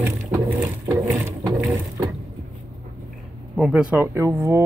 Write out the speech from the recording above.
Bom, pessoal, eu vou